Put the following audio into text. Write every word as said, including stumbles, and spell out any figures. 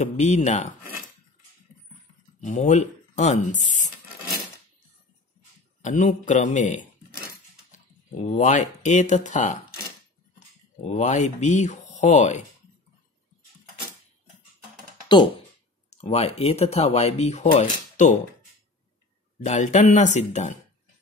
બીના mall અંશ અનુક્રમે Y એ તથા વાય બી હોય તો, વાય એ તથા વાય બી હોય તો ડાલ્ટનના સિદ્ધાંત.